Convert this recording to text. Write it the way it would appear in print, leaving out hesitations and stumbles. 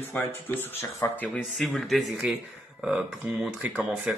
Fois un tuto sur SHAREfactory si vous le désirez, pour vous montrer comment faire.